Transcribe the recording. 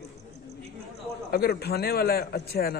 अगर उठाने वाला अच्छा है ना।